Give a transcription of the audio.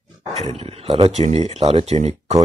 La retenue.